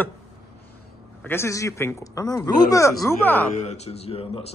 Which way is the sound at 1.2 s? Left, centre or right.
Centre.